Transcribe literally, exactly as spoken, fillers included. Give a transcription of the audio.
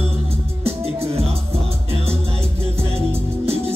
It could all fall down like confetti. You just